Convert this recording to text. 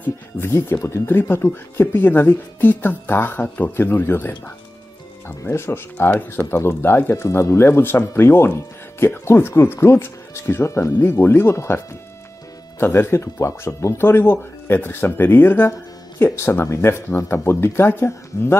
Βγήκε από την τρύπα του και πήγε να δει τι ήταν τάχα το καινούριο δέμα. Αμέσως άρχισαν τα δοντάκια του να δουλεύουν σαν πριόνι και κρούτς κρούτς κρούτς σκιζόταν λίγο λίγο το χαρτί. Τα αδέρφια του που άκουσαν τον θόρυβο έτρεξαν περίεργα και σαν να μην έφταναν τα ποντικάκια, να